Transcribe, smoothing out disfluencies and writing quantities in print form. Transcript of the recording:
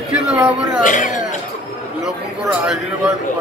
ନିଶ୍ଚିତ ଭାବରେ ଆମେ ଲୋକଙ୍କର ଆଶୀର୍ବାଦ।